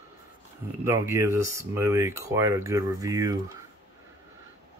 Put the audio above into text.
Don't give this movie quite a good review.